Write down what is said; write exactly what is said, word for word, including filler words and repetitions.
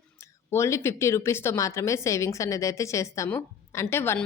Only fifty రూపీస్తో మాత్రమే savings అనేది అయితే చేస్తాము. అంటే వన్.